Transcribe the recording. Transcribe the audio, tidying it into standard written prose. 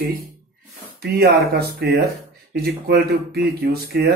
PR का square is equal to PQ square.